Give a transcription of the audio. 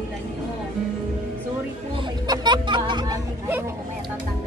Nyo. Sorry po, may bulbul pa ang aking ano, mamaya tatanggalin.